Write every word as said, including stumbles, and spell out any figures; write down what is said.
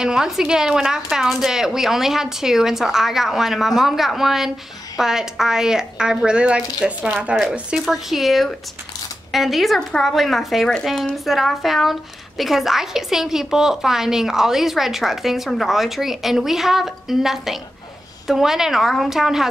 And once again, when I found it, we only had two, and so I got one and my mom got one. But I, I really liked this one. I thought it was super cute. And these are probably my favorite things that I found because I keep seeing people finding all these red truck things from Dollar Tree, and we have nothing. The one in our hometown has